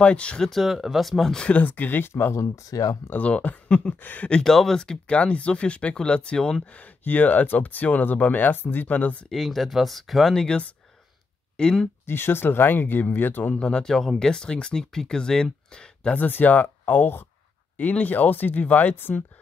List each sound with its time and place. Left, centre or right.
0.0 s speech: left
0.4 s speech: centre
1.4 s speech: left
2.7 s speech: left
3.2 s speech: left
4.4 s speech: centre
5.0 s speech: left
6.8 s speech: left
9.3 s speech: centre
10.3 s speech: centre
12.1 s speech: left
13.6 s speech: centre
16.2 s speech: left